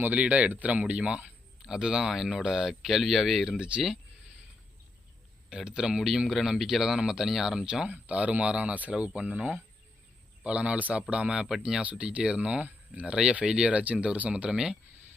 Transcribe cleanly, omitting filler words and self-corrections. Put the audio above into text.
முதலீடாக எடுத்துட முடியுமா? அதுதான் என்னோடய கேள்வியாகவே இருந்துச்சு. எடுத்துட முடியுங்கிற நம்பிக்கையில் தான் நம்ம தனியாக ஆரம்பித்தோம். தாறுமாறான செலவு பண்ணணும். பல நாள் சாப்பிடாம பட்டினியாக சுற்றிக்கிட்டே இருந்தோம். நிறைய ஃபெயிலியர் ஆச்சு இந்த வருஷம் மாத்திரமே.